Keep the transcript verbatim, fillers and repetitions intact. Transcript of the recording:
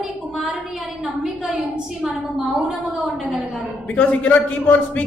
కుమారుని అని నమ్మిక ఉంచి మనము మౌనముగా ఉండగలగాలి. Because you cannot keep on speaking.